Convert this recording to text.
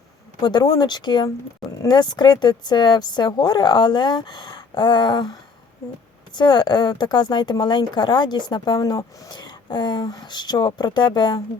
Подаруночки. Не скрити це все горе, але це така, знаєте, маленька радість, напевно, що про тебе.